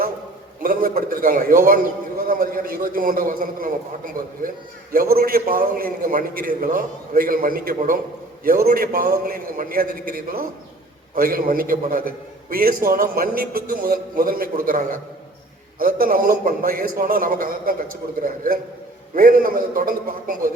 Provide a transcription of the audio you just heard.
முதன்மைப்படுத்திருக்காங்க. யோவான் 20ஆம் அதிகாரம் 23ஆம் வசனத்தை நம்ம பார்க்கும்போது, எவருடைய பாவங்களை நீங்க மன்னிக்கிறீர்களோ அவைகள் மன்னிக்கப்படும், எவருடைய பாவங்களை நீங்க மன்னியாதிருக்கிறீர்களோ அவைகள் மன்னிக்கப்படாது. இயேசுவான மன்னிப்புக்கு முதன்மை கொடுக்குறாங்க. அதைத்தான் நம்மளும் பண்ணோம். இயேசுவான நமக்கு அதைத்தான் கற்றுக் கொடுக்குறாரு. மேலும் நம்ம இதை தொடர்ந்து பார்க்கும்போது.